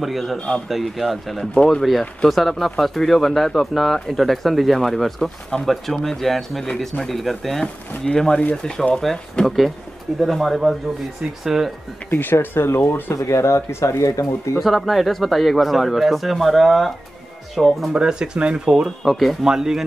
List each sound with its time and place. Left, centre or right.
0.0 s speech: centre
1.5 s speech: centre
1.8 s speech: centre
8.0 s speech: centre
9.1 s speech: centre
10.2 s speech: centre
12.1 s speech: left
12.9 s speech: left
14.6 s speech: centre
17.9 s speech: centre
19.0 s speech: centre
19.4 s speech: centre